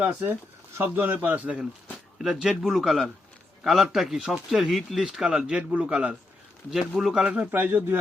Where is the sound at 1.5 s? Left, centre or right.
Centre.